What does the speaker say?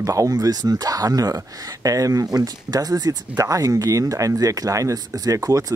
Baumwissen Tanne. Und das ist jetzt dahingehend ein sehr kleines, sehr kurzes